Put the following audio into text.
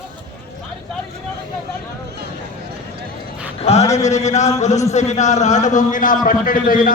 కాడి విరిగినా, గొలుసు తెగినా, రాడు వంగినా, పట్టెడి తెగినా.